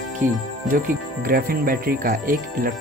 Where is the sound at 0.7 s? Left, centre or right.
Right.